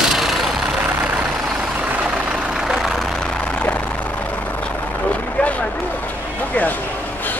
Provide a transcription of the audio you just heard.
Öbürü gelmedi, bu geldi.